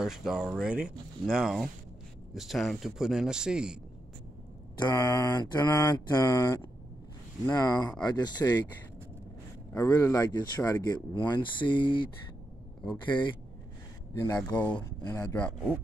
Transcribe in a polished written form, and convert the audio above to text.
Already. Now it's time to put in a seed. Dun, dun, dun, dun. Now I just take, I really like to try to get one seed, okay? Then I go and I drop, oh,